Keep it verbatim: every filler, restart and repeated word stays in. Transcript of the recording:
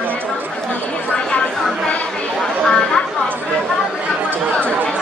และนอกจากนี้นะคะยังสอดแทรกในด้านของพระธาตุประจำวันเกิด